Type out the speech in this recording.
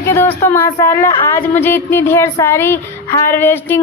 दोस्तों माशाअल्लाह आज मुझे इतनी ढेर सारी हार्वेस्टिंग।